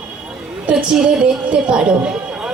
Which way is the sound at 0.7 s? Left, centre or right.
Centre.